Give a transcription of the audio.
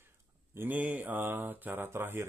Ini cara terakhir.